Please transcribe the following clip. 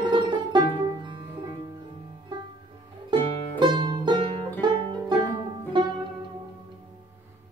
(no speech)